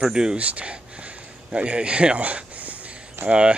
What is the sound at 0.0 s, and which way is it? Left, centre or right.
A man's voice, centre.